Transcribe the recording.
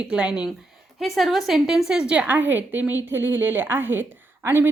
Declining. हे सर्व sentences जे आहेत ते मी इथे लिहिलेले आहेत आणि मी.